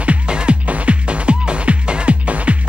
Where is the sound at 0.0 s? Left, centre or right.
Right.